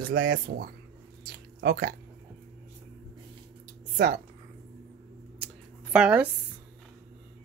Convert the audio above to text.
Last one. Okay. So, first,